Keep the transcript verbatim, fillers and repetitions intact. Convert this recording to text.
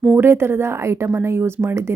ಮೂರೇ ಥರದ ಐಟಮನ್ನು ಯೂಸ್ ಮಾಡಿದ್ದೀನಿ.